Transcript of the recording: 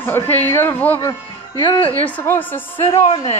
Okay, you gotta blow up. You're supposed to sit on it.